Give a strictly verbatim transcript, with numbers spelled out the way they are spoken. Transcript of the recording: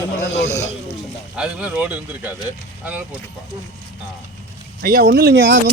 அதுக்கு ரோடு இருந்திருக்காது, அதனால போட்டிருப்பாங்க. ஆ. ஐயா, ஒன்றும் இல்லைங்க, அது.